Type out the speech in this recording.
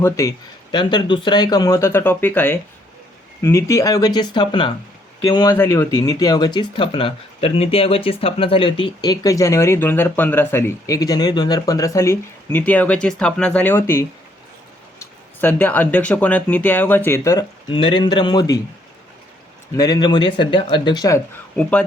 होते. त्यानंतर दुसरा एक महत्त्वाचा टॉपिक आहे, नीती आयोगाची स्थापना केव्हा झाली होती? नीती आयोगाची स्थापना, तर नीती आयोगाची स्थापना झाली होती 1 जानेवारी 2015 साली. 1 जानेवारी 2015 साली नीती आयोगाची स्थापना झाली होती. सध्या अध्यक्ष कोण आहेत नीती आयोगाचे? तर नरेंद्र मोदी. नरेंद्र मोदी हे सध्या अध्यक्ष आहेत.